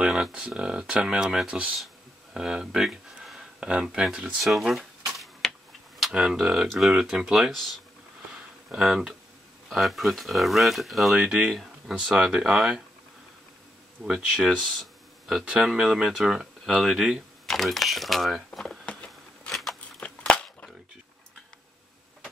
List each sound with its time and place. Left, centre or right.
0.0 s speech: centre
5.1 s tick-tock: centre
5.9 s speech: centre
8.3 s a sound: centre
9.7 s speech: centre
14.0 s speech: centre
14.6 s a sound: centre
15.6 s speech: centre
18.5 s a sound: centre
19.5 s biting: centre
20.0 s crushing: centre